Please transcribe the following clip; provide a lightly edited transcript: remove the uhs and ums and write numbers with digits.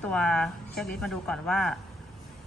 ตัว checklist มาดูก่อนว่า